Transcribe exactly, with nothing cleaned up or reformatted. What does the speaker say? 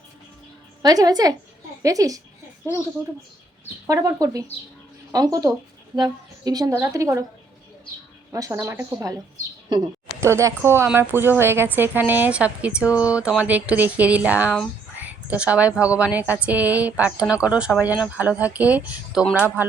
হয়েছে হয়েছে, পেয়েছিস? উঠে উঠে উঠে, ফটাফট করবি অঙ্ক তো, দাও রিভিশন দাও, তাড়াতাড়ি করো। আমার সোনা মাটা খুব ভালো। তো দেখো আমার পুজো হয়ে গেছে, এখানে সব কিছু তোমাদের একটু দেখিয়ে দিলাম। তো সবাই ভগবানের কাছে প্রার্থনা করো সবাই যেন ভালো থাকে, তোমরাও ভালো।